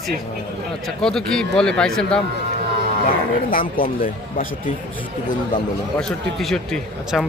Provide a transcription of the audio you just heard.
আচ্ছা, কত কি বলে পাইছেন দাম? দাম কম দেয়, 62-63 পর্যন্ত দাম বলে। 62-63। আচ্ছা।